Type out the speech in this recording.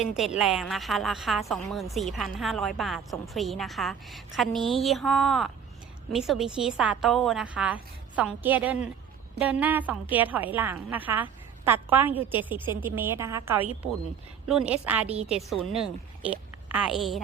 เป็น 7 แรงนะคะ ราคา 24,500 บาทส่งฟรีนะคะ คันนี้ยี่ห้อ มิ t ซูบิชิซาโต้นะคะ2เกียร์เดินเดินหน้า 2 เกียร์ถอยหลังนะคะ ตัดกว้างอยู่ 70เซนติเมตรนะคะ เก่าญี่ปุ่น รุ่น SRD 701 RA.